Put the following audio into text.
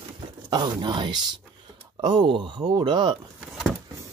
Oh, nice. Oh, hold up.